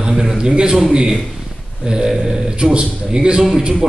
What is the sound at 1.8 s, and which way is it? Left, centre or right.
A man's voice, centre.